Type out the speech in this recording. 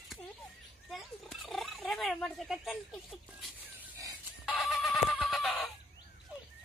चल रे मेरा मोटरसाइकिल चल।